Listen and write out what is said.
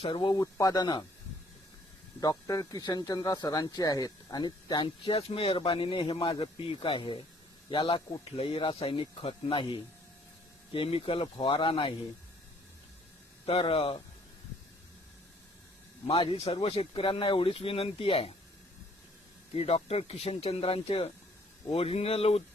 सर्व उत्पादनं डॉक्टर किशनचंद्रा सरांची आहेत आणि त्यांच्याच मेहरबानीने हे माझं पीक आहे. याला कुठलंही रासायनिक खत नाही, केमिकल फवारा नाही. तर माझी सर्व शेतकऱ्यांना एवढीच विनंती आहे की डॉक्टर किशनचंद्रांचे ओरिजिनल.